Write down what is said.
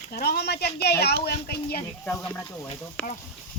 ઘરોમાં ચેક જાય આવું એમ કઈ ગયા. દેખતા હું હમણાં કેવું હોય તો. હાલો.